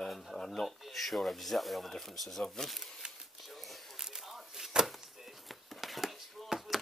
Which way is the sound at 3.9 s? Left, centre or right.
Centre.